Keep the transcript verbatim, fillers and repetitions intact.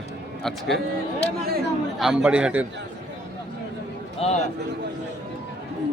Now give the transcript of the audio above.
আজকে আমবাড়িহাটের।